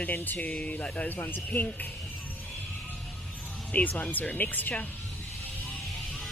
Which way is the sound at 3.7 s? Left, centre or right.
Left.